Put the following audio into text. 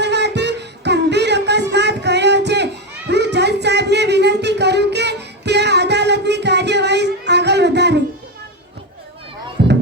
કરવાથી ગંભીર અકસ્માત કર્યો છે. હું જજ સાહેબને વિનંતી કરું કે તે અદાલતની કાર્યવાહી આગળ વધારે.